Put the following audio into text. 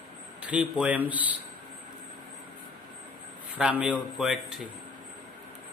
Three poems from your poetry.